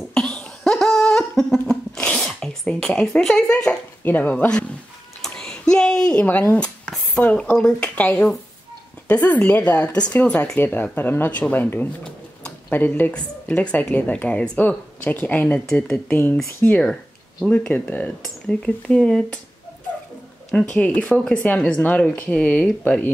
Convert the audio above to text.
Ayisenhle, ayisenhle, ayisenhle. You know, mama. Yay! So look, guys. This is leather. This feels like leather, but I'm not sure what I'm doing. But it looks like leather, guys. Oh, Jackie Aina did the things here. Look at that. Look at that. Okay, if focus yam is not okay, but.